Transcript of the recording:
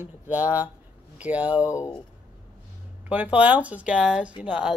The go. 24 ounces, guys. You know I